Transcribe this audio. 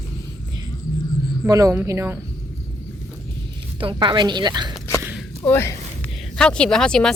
บ่ล้มพี่น้อง ต้องปะไว้นี่แหละ โอ้ย เฮาคิดว่าเฮาสิมา